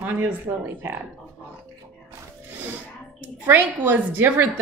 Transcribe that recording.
On his lily pad. Frank was different.